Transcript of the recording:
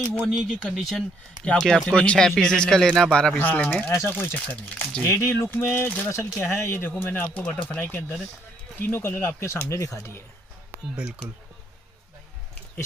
वो नहीं है कि कंडीशन कि आपको 6 पीसेस का लेना, 12 पीस लेने, ऐसा कोई चक्कर नहीं है। रेडी लुक में दरअसल क्या है, ये देखो मैंने आपको बटरफ्लाई के अंदर तीनों कलर आपके सामने दिखा दिए। बिल्कुल।